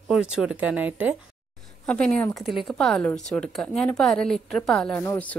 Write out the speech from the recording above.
ഒഴിച്ചു കൊടുക്കാനായിട്ട്. അപ്പോൾ ഇനി നമുക്കിതിലേക്ക് പാലൊഴിച്ചു കൊടുക്കാം. ഞാനിപ്പോൾ 1/2 ലിറ്റർ പാലാണ് ഒഴിച്ചു.